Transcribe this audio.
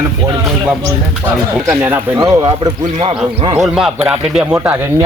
પોણી પોણી બાપુ લે. નાના ભાઈ. હો, આપણે ભૂલ માફ, હા. ભૂલ માફ કરે, આપણે બે મોટા છે.